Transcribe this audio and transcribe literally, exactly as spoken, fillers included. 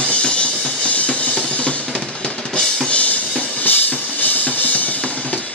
(no speech)